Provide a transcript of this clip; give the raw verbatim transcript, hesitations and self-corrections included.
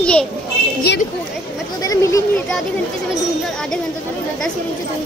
ये ये भी खो गए, मतलब मेरा मिल ही नहीं रहा। आधे घंटे से मैं ढूंढ रहा, आधे घंटे से नहीं, दस मिनट से ढूंढ।